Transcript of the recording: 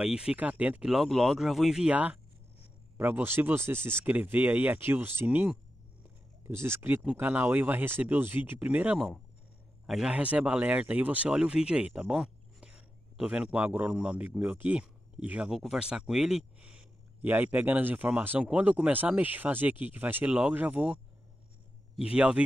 Aí fica atento que logo logo já vou enviar para você se inscrever aí, ativa o sininho. Os inscritos no canal aí vai receber os vídeos de primeira mão. Aí já recebe alerta aí, você olha o vídeo aí, tá bom? Tô vendo com um agrônomo, um amigo meu aqui, e já vou conversar com ele. E aí pegando as informações, quando eu começar a mexer, fazer aqui, que vai ser logo, já vou enviar o vídeo.